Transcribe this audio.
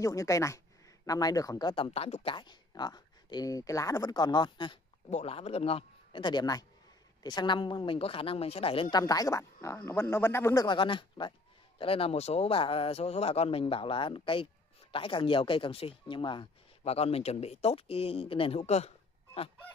Dụ như cây này năm nay được khoảng cỡ tầm 80 trái đó, thì cái lá nó vẫn còn ngon, bộ lá vẫn còn ngon đến thời điểm này. Thì sang năm mình có khả năng mình sẽ đẩy lên 100 trái các bạn. Đó, nó vẫn đáp ứng được bà con nha. Đấy. Cho nên là một số bà con mình bảo là cây trái càng nhiều cây càng suy, nhưng mà bà con mình chuẩn bị tốt cái nền hữu cơ.